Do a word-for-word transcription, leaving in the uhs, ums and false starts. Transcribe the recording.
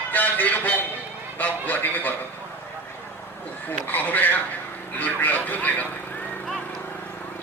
จารย์ศรีนุพงศ์ต้องหัวทิ้งไปก่อนครับ โอ้โหเอาเลยฮะลุ้นระทึกเลยครับ